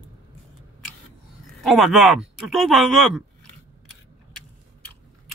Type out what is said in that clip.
Oh my God, it's so fucking good.